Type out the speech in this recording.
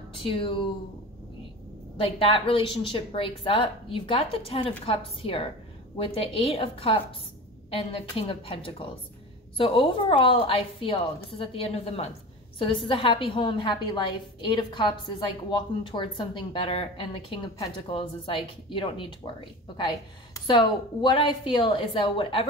To like that relationship breaks up. You've got the Ten of Cups here with the Eight of Cups and the King of Pentacles. So overall, I feel this is at the end of the month. So this is a happy home, happy life. Eight of Cups is like walking towards something better. And the King of Pentacles is like, you don't need to worry. Okay. So what I feel is that whatever